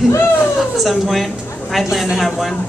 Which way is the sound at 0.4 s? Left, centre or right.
Centre.